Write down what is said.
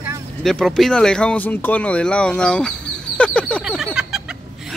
De propina le dejamos un cono de helado nada más.